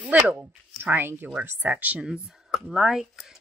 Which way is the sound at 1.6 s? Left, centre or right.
Right.